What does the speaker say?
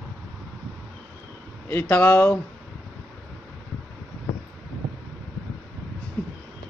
এদিক তাকাও।